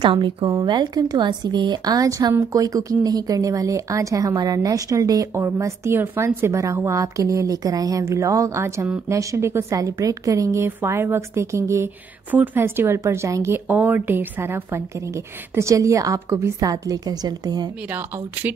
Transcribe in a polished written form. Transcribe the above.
अस्सलाम, welcome to आसीवे। आज हम कोई कुकिंग नहीं करने वाले। आज है हमारा नेशनल डे और मस्ती और फन से भरा हुआ आपके लिए लेकर आए हैं व्लॉग। आज हम नेशनल डे को सेलिब्रेट करेंगे, फायरवर्क्स देखेंगे, फूड फेस्टिवल पर जाएंगे और ढेर सारा फन करेंगे। तो चलिए आपको भी साथ लेकर चलते हैं। मेरा आउटफिट।